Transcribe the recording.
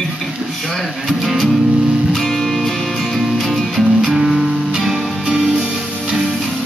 Go ahead, man.